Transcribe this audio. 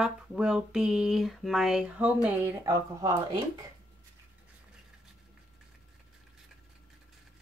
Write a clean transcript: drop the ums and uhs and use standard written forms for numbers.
Up will be my homemade alcohol ink.